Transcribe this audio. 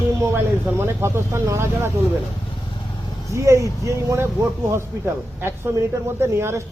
Immobilisation মানে ক্ষতস্থান নাড়াচাড়া চলবে না। জিএই মানে go to hospital, 100 মিনিটের মধ্যে নিয়ারেস্ট।